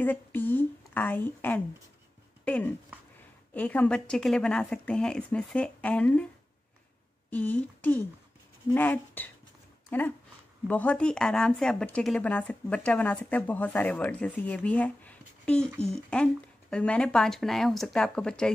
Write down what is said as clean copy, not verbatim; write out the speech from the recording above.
TIN, tin. एक हम बच्चे के लिए बना सकते हैं इसमें से NET, net, है ना। बहुत ही आराम से आप बच्चे के लिए बच्चा बना सकता है बहुत सारे वर्ड। जैसे ये भी है TEN, अभी मैंने 5 बनाया, हो सकता है आपका बच्चा।